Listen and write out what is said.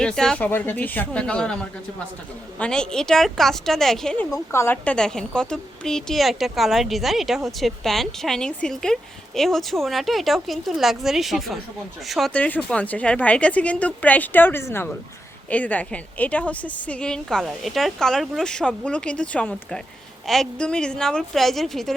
এটা সবার কাছে খুবই সুন্দর। চারটা কালার, আমার কাছে পাঁচটা কালার। মানে এটার কাজটা দেখেন এবং কালারটা দেখেন, কত প্রিটি একটা কালার ডিজাইন। এটা হচ্ছে প্যান্ট শাইনিং সিল্কের, এ হচ্ছে ওনাটা, এটাও কিন্তু লাক্সারি শিফন। 1750। 1750। আর ভাইয়ের কাছে কিন্তু প্রাইসটাও রিজনেবল। এই যে দেখেন, এটা হচ্ছে sea green colour. এটার কালারগুলো সবগুলো কিন্তু চমৎকার, একদমই রিজনেবল প্রাইজের ভিতরে।